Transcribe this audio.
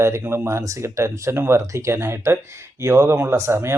കാര്യങ്ങളും മാനസിക ടെൻഷനും വർദ്ധിക്കാനായിട്ട് യോഗമുള്ള സമയം.